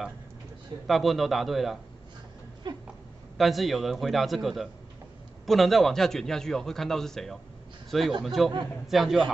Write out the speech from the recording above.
大部分都答对了，但是有人回答这个的，不能再往下卷下去哦，会看到是谁哦，所以我们就这样就好。